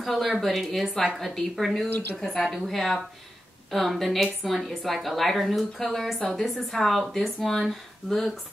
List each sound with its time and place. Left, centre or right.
0.0 s a woman's voice: centre
1.9 s speech: left
2.1 s a woman's voice: centre
6.1 s a woman's voice: centre
6.5 s a woman's voice: centre